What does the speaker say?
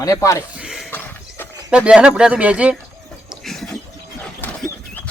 મને પાડે. તે બેને પડ્યા તો બેજે.